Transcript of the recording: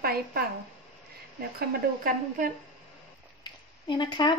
ไปเปล่า เดี๋ยวค่อยมาดูกันเพื่อนๆนี่นะคะ